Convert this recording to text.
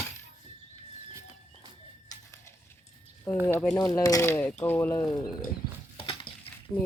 เออเอาไปโน่นเลย โกเลย